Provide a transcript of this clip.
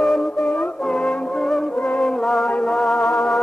เสียงเพลงคลื่นเพลงลายลา